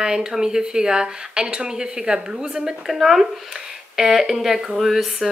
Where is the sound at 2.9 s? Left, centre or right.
Centre.